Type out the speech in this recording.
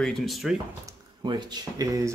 Regent Street, which is